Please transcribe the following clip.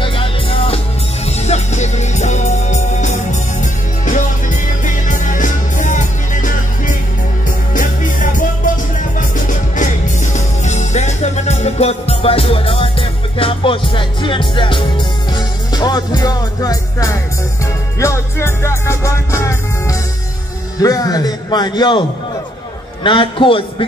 Yo, me name being on a long talking and nothing. You feel a bumbo club hey. Then tell me not to cut nobody, I want them to can bust right. Change that. Out we out right side. Yo, change that no gunman. Brilliant man, yo. Not course, big.